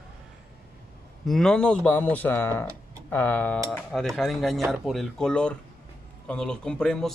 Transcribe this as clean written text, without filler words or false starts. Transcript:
No nos vamos a dejar engañar por el color. Cuando los compremos.